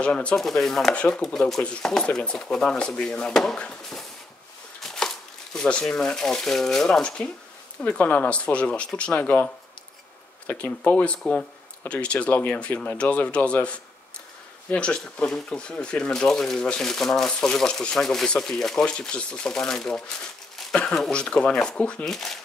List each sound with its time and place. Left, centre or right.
0.0 s speech: centre
0.4 s speech: centre